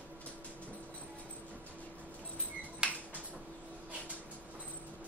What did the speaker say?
(no speech)